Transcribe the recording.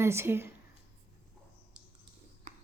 છે.